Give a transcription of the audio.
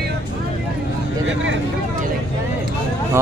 ये देख।